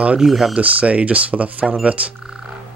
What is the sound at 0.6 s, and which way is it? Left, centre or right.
Speech, right.